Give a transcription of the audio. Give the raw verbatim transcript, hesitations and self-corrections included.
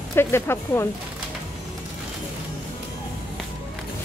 Take the popcorn.